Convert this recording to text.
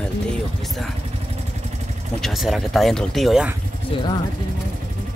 El tío, aquí está. Mucha, ¿será que está dentro el tío ya? ¿Será?